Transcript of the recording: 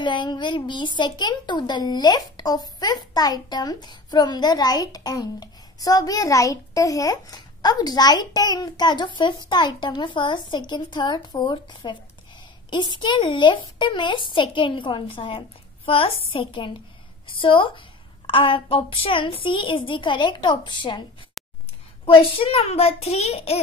Following will be second to the left of fifth item from the right end. So अब ये right है, अब right and का जो fifth item है, first, second, third, fourth, fifth, इसके left में second कौन सा है? First, second. So option C is the correct option. Question number 3.